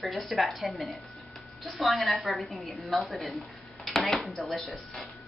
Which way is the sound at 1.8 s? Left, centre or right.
Centre.